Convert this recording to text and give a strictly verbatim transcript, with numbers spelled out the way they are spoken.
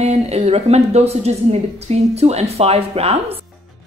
ال recommended dosages هن between two and five grams.